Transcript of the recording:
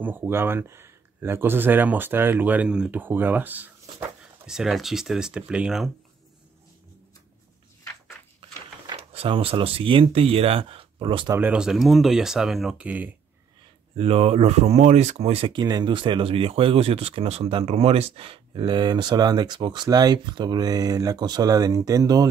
Cómo jugaban. La cosa era mostrar el lugar en donde tú jugabas. Ese era el chiste de este playground. Pasábamos a lo siguiente y era por los tableros del mundo. Ya saben lo que los rumores, como dice aquí en la industria de los videojuegos y otros que no son tan rumores. Nos hablaban de Xbox Live, sobre la consola de Nintendo.